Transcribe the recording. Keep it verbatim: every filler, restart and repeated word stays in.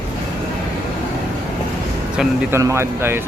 So nandito na mga idol tayo.